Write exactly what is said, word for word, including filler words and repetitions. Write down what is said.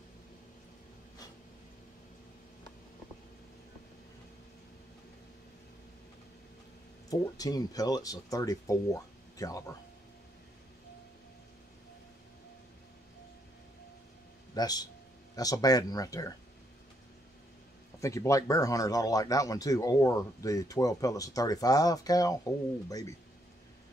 fourteen pellets of thirty-four caliber. That's, that's a bad one right there. I think your black bear hunters ought to like that one too, or the twelve pellets of thirty-five cal. Oh, baby.